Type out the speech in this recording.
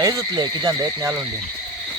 ಐದುತ್ಲೆ ಕಿಜಂದ ಏತ್ ನ್ಯಾಲುಂಡಿ.